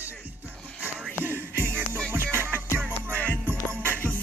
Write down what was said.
He ain't no much. I got my man on my.